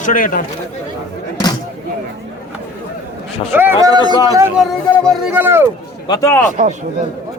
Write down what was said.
700 টাকা টান। 700। কত?